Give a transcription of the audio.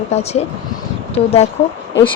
কাছে। তো দেখো এসে।